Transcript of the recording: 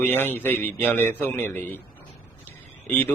ရဟန်း၏စိတ်သည် ပြန်လည်ဆုတ်နစ်လေ၏။ ဤသို့